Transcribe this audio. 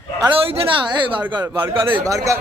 আরে ওইটা না, এই বার কর, বার কর, এই বার কর।